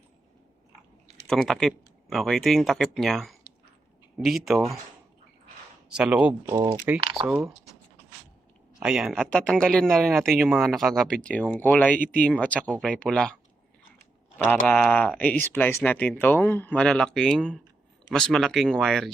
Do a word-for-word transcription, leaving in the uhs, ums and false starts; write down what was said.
Itong takip. Okay, ito yung takip niya dito sa loob. Okay, so ayan. At tatanggalin na rin natin yung mga nakakabit, yung kulay itim at sa kulay pula, para i-splice natin tong malalaking, mas malaking wire.